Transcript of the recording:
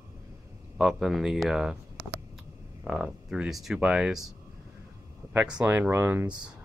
up in the through these 2 bys. The PEX line runs.